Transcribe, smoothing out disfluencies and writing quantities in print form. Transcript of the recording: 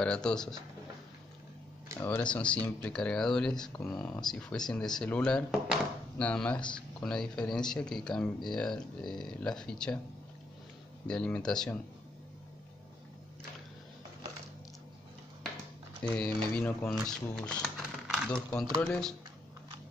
Aparatosos. Ahora son simples cargadores como si fuesen de celular, nada más con la diferencia que cambia la ficha de alimentación. Me vino con sus dos controles.